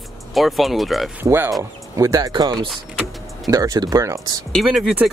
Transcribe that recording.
or front wheel drive. Well, with that comes the urge to do burnouts. Even if you take